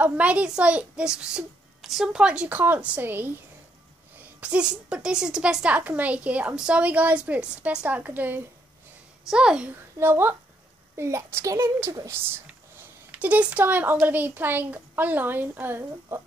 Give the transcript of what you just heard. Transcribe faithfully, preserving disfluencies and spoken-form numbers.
I've made it so there's some, some parts you can't see. This, but this is the best that I can make it. I'm sorry guys, but it's the best I could do. So, you know what? Let's get into this. To this time, I'm gonna be playing online. Oh,